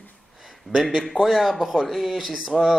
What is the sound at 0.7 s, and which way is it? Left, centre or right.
A man's voice, centre.